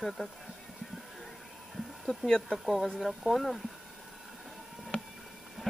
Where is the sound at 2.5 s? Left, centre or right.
Centre.